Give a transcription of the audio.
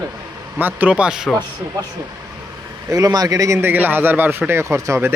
মাত্র 500। 500, 500। এগুলো মার্কেটে কিনতে গেলে 1000-1200 টাকা খরচা হবে।